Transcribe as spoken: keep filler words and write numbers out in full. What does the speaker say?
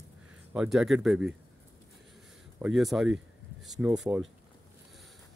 और जैकेट पे भी। और ये सारी स्नोफॉल।